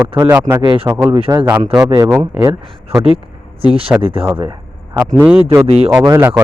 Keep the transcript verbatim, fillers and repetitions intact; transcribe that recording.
করতে হলে আপনাকে এই সকল বিষয় জানতে হবে এবং এর সঠিক চিকিৎসা দিতে হবে। আপনি যদি অবহেলা করেন।